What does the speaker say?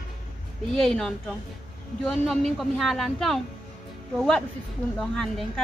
Ɓe yehi non ton. Jooni non min ko mi haalanta on, to waɗu fifi ɗum ɗon hannden.